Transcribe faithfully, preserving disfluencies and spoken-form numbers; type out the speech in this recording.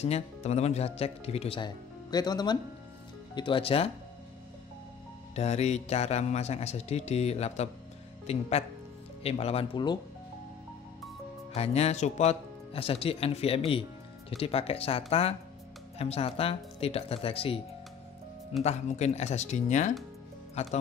Teman-teman bisa cek di video saya. Oke teman-teman, itu aja dari cara memasang S S D di laptop ThinkPad E empat delapan puluh. Hanya support S S D N V M E, jadi pakai SATA, M SATA tidak terdeteksi. Entah mungkin S S D-nya atau